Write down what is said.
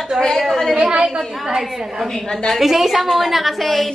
Kay Aiko, Tita Hearts na lang. Isa-isa muna kasi.